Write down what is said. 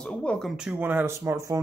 Welcome to When I Had a Smartphone.